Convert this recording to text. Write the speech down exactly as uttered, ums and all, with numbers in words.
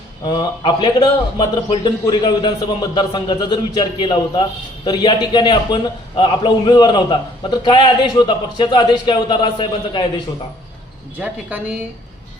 अ, आपल्याकडं मात्र फलटण कोरेगाव विधानसभा मतदारसंघाचा जर विचार केला होता तर या ठिकाणी आपण अ, आपला उमेदवार नव्हता, मात्र काय आदेश होता, पक्षाचा आदेश काय होता, राजसाहेबांचा काय आदेश होता? ज्या ठिकाणी